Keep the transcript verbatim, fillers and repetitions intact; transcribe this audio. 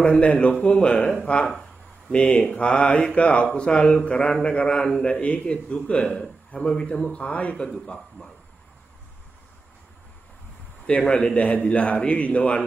දැන් ලොකුම මේ කායික අකුසල් කරන්න කරන්න ඒකේ දුක හැම විටම කායික දුකක්මයි. තේරුණා? ලෙඩ හැදිලා හරි විඳවන්න.